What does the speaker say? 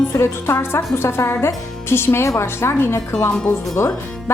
Süre tutarsak bu sefer de pişmeye başlar. Yine kıvam bozulur.